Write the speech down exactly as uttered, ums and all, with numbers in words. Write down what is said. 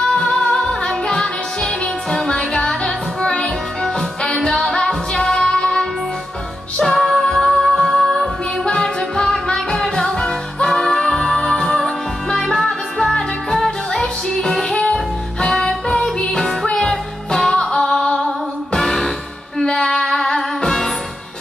I'm gonna shimmy till my garters break and all that jazz. Show me where to park my girdle. Oh, my mother's blood a curdle if she hear her baby's queer for all that.